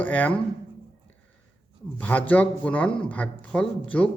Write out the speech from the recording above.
M ভাজক গুণন ভাগফল যোগ।